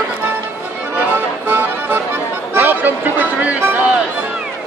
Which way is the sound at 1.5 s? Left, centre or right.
Right.